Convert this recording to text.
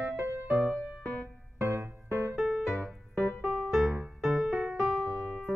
(no speech)